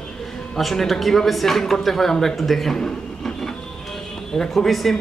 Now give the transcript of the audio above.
আসুন এটা কিভাবে সেটিং করতে হয় আমরা একটু দেখে নিই। এটা খুবই সিম্পল।